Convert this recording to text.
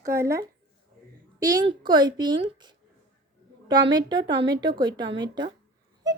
Colour. Pink কই? Pink. Tomato, tomato কই? Tomato.